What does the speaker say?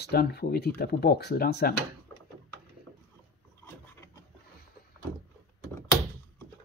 Den får vi titta på baksidan sen.